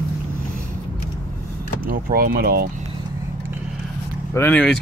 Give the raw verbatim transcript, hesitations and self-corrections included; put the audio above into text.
No problem at all. But anyways,